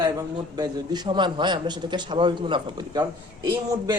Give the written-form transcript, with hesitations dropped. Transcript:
এবং মোট ব্যয় যদি সমান হয়, আমরা সেটাকে স্বাভাবিক মুনাফা বলি। কারণ এই মোট ব্যয়।